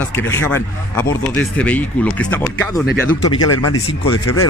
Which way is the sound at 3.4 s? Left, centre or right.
Left.